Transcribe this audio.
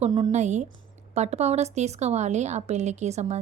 కొన్ని ఉన్నాయి. పట్టు పౌడర్స్ తీసుకోవాలి ఆ పెళ్ళికి సంబంధించి.